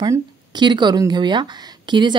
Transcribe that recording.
आपण खीर करून घेऊया. खिरीसाठी.